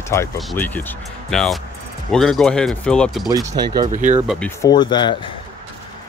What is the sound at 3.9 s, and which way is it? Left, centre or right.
Speech, right.